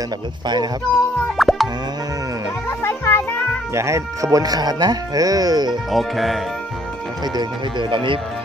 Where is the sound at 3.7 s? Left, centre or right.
Right.